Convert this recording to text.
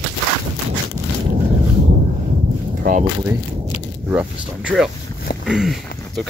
Probably the roughest on trail. It's okay.